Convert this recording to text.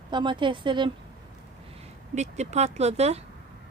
Domateslerim bitti, patladı.